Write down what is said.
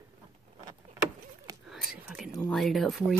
Let's see if I can light it up for you.